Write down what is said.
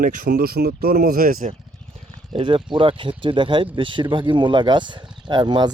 অনেক সুন্দর সুন্দর তরমুজ হয়েছে। এই যে পুরা ক্ষেত্রে দেখাই, বেশিরভাগই মূলা গাছ, আর মাঝে।